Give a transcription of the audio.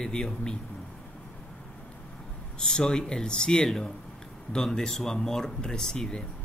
Dios mismo. Soy el cielo donde su amor reside.